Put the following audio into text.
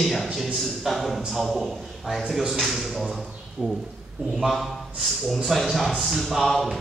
2400，但不能超过。来，这个数字是多少？ 5。 5吗？我们算一下，485。